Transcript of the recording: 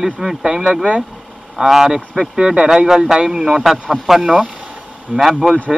40 minute time লাগবে। আর expected arrival time 9:56 map বলছে।